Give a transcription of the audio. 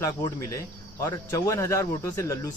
Lakh vote मिले और 54,000 वोटों से लल्लू।